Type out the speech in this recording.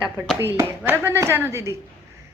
ફટાફટ પી લે, બરાબર ને જાનુ દીદી?